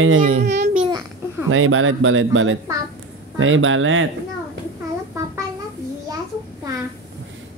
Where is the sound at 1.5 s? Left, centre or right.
Right.